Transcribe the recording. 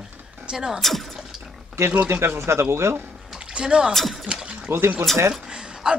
Chenoa. Què és l'últim que has buscat a Google? Chenoa. L'últim concert? El